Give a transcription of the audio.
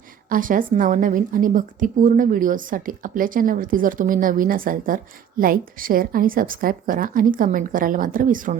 अशाच नवनवीन आणि भक्तिपूर्ण व्हिडिओजसाठी आपल्या चॅनलवरती जर तुम्ही नवीन असाल तर लाईक, शेअर आणि सबस्क्राईब करा आणि कमेंट करायला मात्र विसरू.